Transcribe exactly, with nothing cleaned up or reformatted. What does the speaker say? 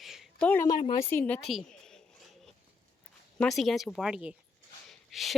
પણ અમારા માસી નથી. માસી ગયા છે વાડીએ.